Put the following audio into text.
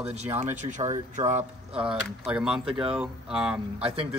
The geometry chart drop like a month ago. I think this